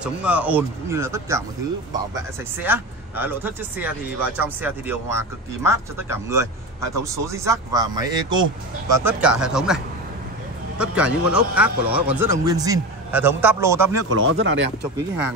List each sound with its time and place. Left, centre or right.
0.0 s speech: centre
2.6 s speech: centre
10.8 s speech: centre
14.0 s speech: right